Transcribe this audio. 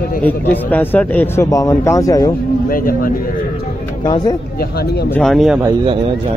21 65 152। कहाँ से आए हो? मैं जहानिया। कहाँ से? जहानिया। जहानिया भाई।